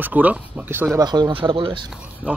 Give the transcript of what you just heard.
Oscuro, aquí estoy debajo de unos árboles. No.